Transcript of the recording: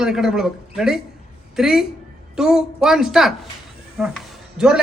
ಈ ಕಡೆ ಬೀಳ್ಬೇಕು. Ready, 3, 2, 1, start. ಹಾಂ, ಜೋರ್ಲೆ.